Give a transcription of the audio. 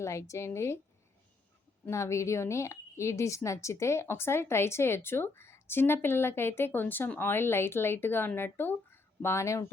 Like చేయండి నా వీడియోని. ఈ డిష్ నచ్చితే ఒకసారి ట్రై చేయొచ్చు. చిన్న పిల్లలకైతే కొంచెం ఆయిల్ లైట్ లైట్గా అన్నట్టు బాగానే ఉంటుంది.